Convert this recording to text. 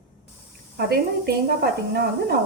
அதே மாதிரி தேங்காய் பார்த்திங்கன்னா வந்து நான்